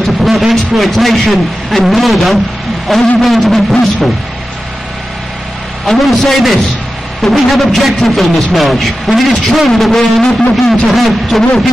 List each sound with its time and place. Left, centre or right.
0.0 s a man's voice: centre
5.9 s a man's voice: centre